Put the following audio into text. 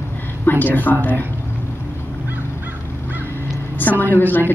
My dear father. Someone who was like a